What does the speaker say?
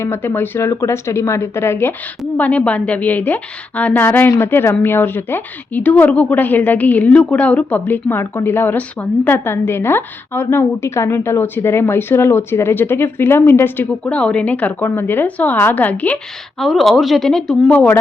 ಮತ್ತು ಮೈಸೂರಲ್ಲೂ ಕೂಡ ಸ್ಟಡಿ ಮಾಡಿರ್ತಾರೆ. ಹಾಗೆ ತುಂಬಾ ಬಾಂಧವ್ಯ ಇದೆ ನಾರಾಯಣ್ ಮತ್ತು ರಮ್ಯಾ ಅವ್ರ ಜೊತೆ. ಇದುವರೆಗೂ ಕೂಡ ಹೇಳ್ದಾಗೆ ಎಲ್ಲೂ ಕೂಡ ಅವರು ಪಬ್ಲಿಕ್ ಮಾಡ್ಕೊಂಡಿಲ್ಲ ಅವರ ಸ್ವಂತ ತಂದೆನ. ಅವ್ರನ್ನ ಊಟಿ ಕಾನ್ವೆಂಟಲ್ಲಿ ಓದಿಸಿದ್ದಾರೆ, ಮೈಸೂರಲ್ಲಿ ಓದಿಸಿದ್ದಾರೆ, ಜೊತೆಗೆ ಫಿಲಮ್ ಇಂಡಸ್ಟ್ರಿಗೂ ಕೂಡ ಅವರೇನೆ ಕರ್ಕೊಂಡು ಬಂದಿದ್ದಾರೆ. ಸೊ ಹಾಗಾಗಿ ಅವರು ಅವ್ರ ಜೊತೆನೇ ತುಂಬ.